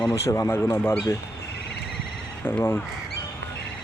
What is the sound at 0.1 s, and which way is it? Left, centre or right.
Speech, left.